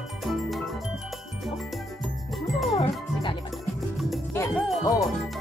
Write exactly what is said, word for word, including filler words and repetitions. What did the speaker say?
Oh. There's no more. Teka, lipat natin. Ayan. Oh.